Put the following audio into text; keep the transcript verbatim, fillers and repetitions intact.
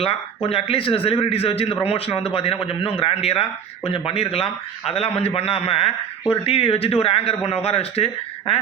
கொஞ்சம் அட்லீஸ்ட் இந்த செலிபிரிட்டிஸை வச்சு இந்த ப்ரொமோஷனை வந்து பார்த்தீங்கன்னா கொஞ்சம் இன்னும் கிராண்டியராக கொஞ்சம் பண்ணியிருக்கலாம். அதெல்லாம் கொஞ்சம் பண்ணாமல் ஒரு டிவி வச்சுட்டு ஒரு ஆங்கர் பொண்ணை உட்கார வச்சுட்டு.